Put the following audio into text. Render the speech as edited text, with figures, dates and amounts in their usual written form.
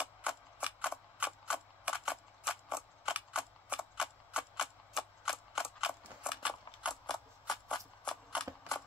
(no speech)